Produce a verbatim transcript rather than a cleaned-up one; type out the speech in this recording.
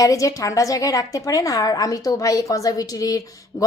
গ্যারেজে ঠান্ডা জায়গায় রাখতে পারেন। আর আমি তো ভাই কনজারভেটরির।